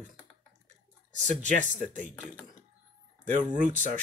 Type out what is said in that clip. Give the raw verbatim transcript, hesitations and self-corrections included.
suggest that they do. Their roots are